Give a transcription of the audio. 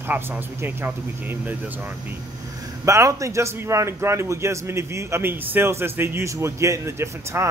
Pop songs. We can't count The Weeknd, even though it does R&B. But I don't think Justin Bieber Ariana Grande would get as many views, I mean, sales as they usually would get in a different time.